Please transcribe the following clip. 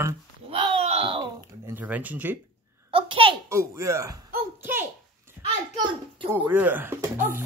Whoa! Open intervention sheep. Okay. Oh yeah. Okay. I'm going to. Oh yeah.